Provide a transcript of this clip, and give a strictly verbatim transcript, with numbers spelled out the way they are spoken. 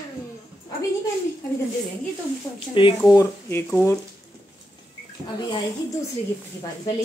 अभी नहीं पहननी, अभी गंदे हो जाएंगे तो फंक्शन। एक और, एक और। अभी आएगी दूसरे गिफ्ट की बारी, पहले।